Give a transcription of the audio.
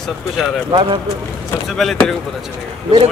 सब कुछ आ रहा है, सबसे पहले तेरे को पता चलेगा।